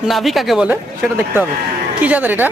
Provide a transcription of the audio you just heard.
নাভি কাকে বলে সেটা দেখতে হবে। কি জাতের এটা?